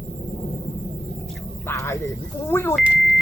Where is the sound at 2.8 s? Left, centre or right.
Centre.